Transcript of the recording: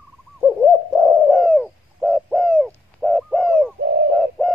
(no speech)